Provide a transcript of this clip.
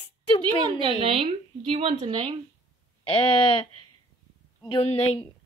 Do you want a name? Do you want a name? Your name.